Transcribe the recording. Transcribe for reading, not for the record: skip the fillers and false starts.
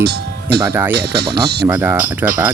inverter ရဲ့အတွက်ပေါ့နော်။ Inverter အတွက်က